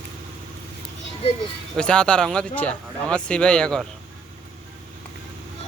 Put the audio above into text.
ওই হাতার রঙা দিচ্ছে, রঙা সিবাই ইয়া কর।